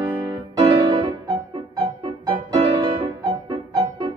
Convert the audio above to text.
(no speech)